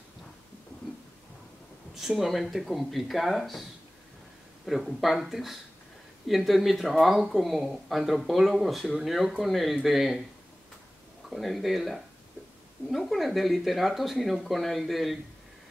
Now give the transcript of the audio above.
Sumamente complicadas, preocupantes, y entonces mi trabajo como antropólogo se unió con el de la, no con el del literato, sino con el del